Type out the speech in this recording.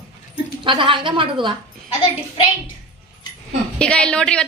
ಅದ ಹಂಗ ಮಾಡುದುವ. ಅದು ಡಿಫ್ರೆಂಟ್. ಈಗ ಇಲ್ಲಿ ನೋಡ್ರಿ. ಇವತ್ತು.